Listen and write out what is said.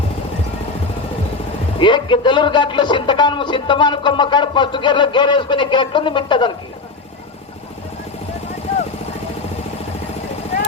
ఏ గిద్దలూరు ఘాట్లో చింతమాను కొమ్మకాడు ఫస్ట్ గేర్లో గేర్ వేసుకుని ఎక్కినట్లుంది మిట్ట దానికి.